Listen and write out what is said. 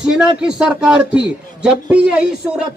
सेना की सरकार थी, जब भी यही सूरत।